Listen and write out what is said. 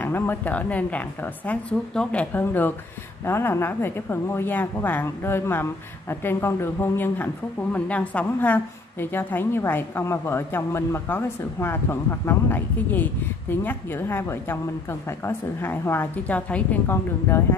Nó mới trở nên rạng rỡ sáng suốt tốt đẹp hơn được. Đó là nói về cái phần ngôi gia của bạn, nơi mà trên con đường hôn nhân hạnh phúc của mình đang sống ha, thì cho thấy như vậy. Còn mà vợ chồng mình mà có cái sự hòa thuận hoặc nóng nảy cái gì thì nhắc giữa hai vợ chồng mình cần phải có sự hài hòa, chứ cho thấy trên con đường đời hai.